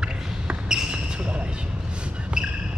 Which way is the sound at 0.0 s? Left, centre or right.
Centre.